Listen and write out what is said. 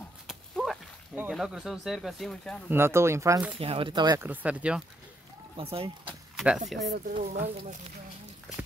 El que no cruzó un cerco así, muchacho. No tuvo infancia, ahorita voy a cruzar yo. Pasa ahí. Gracias.